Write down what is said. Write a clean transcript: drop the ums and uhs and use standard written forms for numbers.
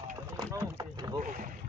Buog.